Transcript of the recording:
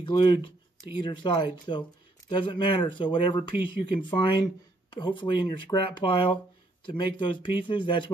Glued to either side, so it doesn't matter. So whatever piece you can find, hopefully in your scrap pile, to make those pieces, that's